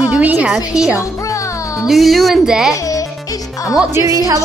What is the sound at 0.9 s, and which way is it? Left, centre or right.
Music, left.